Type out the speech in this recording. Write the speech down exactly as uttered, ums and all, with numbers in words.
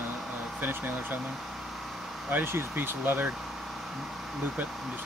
a finish nail or something. I just use a piece of leather, loop it, and just